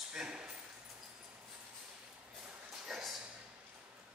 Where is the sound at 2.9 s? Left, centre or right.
Centre.